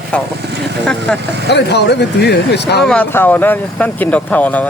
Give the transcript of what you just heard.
เฒ่า ถ้าได้เฒ่าได้เป็นตุ้ยเหรอ เอาว่าเฒ่าแล้ว ท่านกินดอกเฒ่าแล้ว